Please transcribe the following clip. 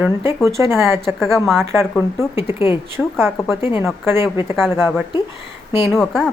ఉంటే కూర్చొని చక్కగా మాట్లాడుకుంటూ పితికేయచ్చు. కాకపోతే నేను ఒక్కదే పితకాలి కాబట్టి నేను ఒక